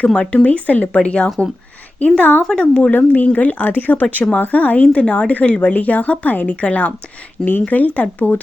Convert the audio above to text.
மட்டுமே செல்லுபடியாகும். இந்த ஆவணம் மூலம் நீங்கள் அதிகபட்சமாக 5 நாடுகள் வழியாக பயணிக்கலாம். நீங்கள் தற்போது.